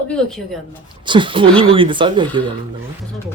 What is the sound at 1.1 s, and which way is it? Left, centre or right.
Speech, centre.